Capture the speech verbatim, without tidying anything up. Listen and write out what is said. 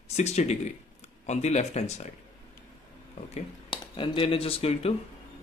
sixty degree on the left hand side. Okay, and then I'm just going to